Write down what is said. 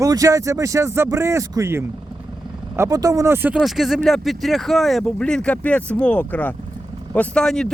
Получається, ми зараз забризкуємо, а потім воно все трошки земля підтряхає, бо, блін, капець мокра. Останні.